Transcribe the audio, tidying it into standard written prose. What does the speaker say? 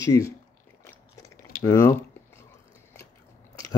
Cheese. You know?